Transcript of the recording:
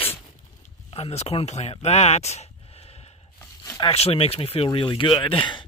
on this corn plant. That actually makes me feel really good.